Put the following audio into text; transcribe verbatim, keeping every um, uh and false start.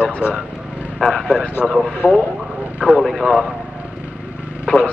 Delta at fence number four, calling our close.